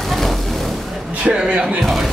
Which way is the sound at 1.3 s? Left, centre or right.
Right.